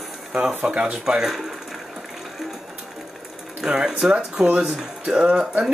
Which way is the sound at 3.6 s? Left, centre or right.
Centre.